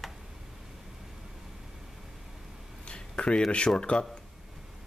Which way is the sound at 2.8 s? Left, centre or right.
Left.